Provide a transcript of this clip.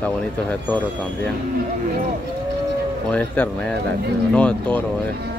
Está bonito ese toro también. O es ternera, creo. No, es toro, es.